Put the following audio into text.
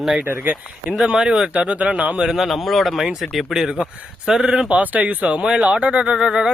ஆகிட்டு இருக்கு. இந்த மாதிரி ஒரு தருணத்துல நாம இருந்தா நம்மளோட மைண்ட் செட் எப்படி இருக்கும்? சர்ன்னு ஃபாஸ்டா யூஸ் ஆகுமா, இல்ல ஆட்டோ?